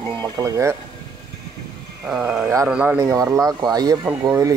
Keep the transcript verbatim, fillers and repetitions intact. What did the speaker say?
மக்களுக்கு. யார் வேணாலும் நீங்கள் வரலாம். ஐயப்பன் கோவில்.